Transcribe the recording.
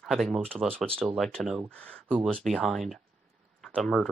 I think most of us would still like to know who was behind the murder.